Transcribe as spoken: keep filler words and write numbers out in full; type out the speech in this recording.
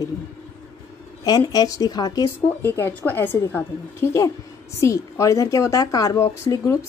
रही हूँ, N H दिखा के इसको एक एच को ऐसे दिखा देना, ठीक है, सी। और इधर क्या होता है, कार्बोक्सिलिक ग्रुप।